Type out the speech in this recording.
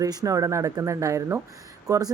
അവിടെ നടക്കുന്നുണ്ടായിരുന്നു. കുറച്ച്.